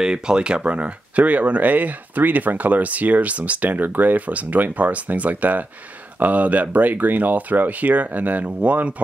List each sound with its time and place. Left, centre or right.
0.0 s speech: centre